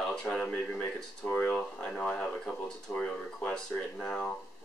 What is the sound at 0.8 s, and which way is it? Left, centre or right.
Speech, left.